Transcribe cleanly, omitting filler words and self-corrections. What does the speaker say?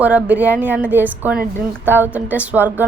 కూర, బిర్యానీ అన్నది వేసుకొని డ్రింక్ తాగుతుంటే స్వర్గం.